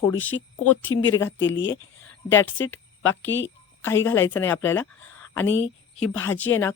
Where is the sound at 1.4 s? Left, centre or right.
Left.